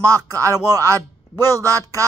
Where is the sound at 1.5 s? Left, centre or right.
Right.